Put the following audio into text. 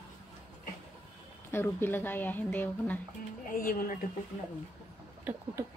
ᱟᱹᱨᱩᱵ ᱞᱟᱜᱟᱜᱼᱟ, ᱦᱮᱸᱫᱮ ᱠᱟᱱᱟ᱾ ᱤᱭᱟᱹ ᱢᱟᱱᱮ ᱴᱟᱹᱠᱩ ᱠᱟᱱᱟ᱾ ᱴᱟᱹᱠᱩ ᱴᱟᱹᱠᱩ᱾